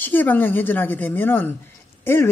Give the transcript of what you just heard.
시계 방향 회전하게 되면은 L.